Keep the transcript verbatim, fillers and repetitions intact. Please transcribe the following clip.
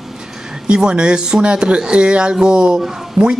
Y bueno, es una, eh, algo muy